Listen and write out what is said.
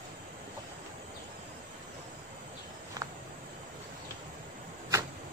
(no speech)